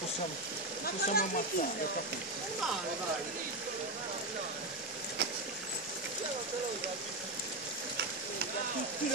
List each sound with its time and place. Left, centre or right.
0.8 s speech: left